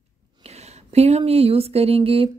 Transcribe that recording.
फिर हम ये यूज़ करेंगे।